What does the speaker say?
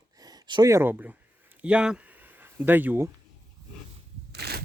Що я роблю? Я даю.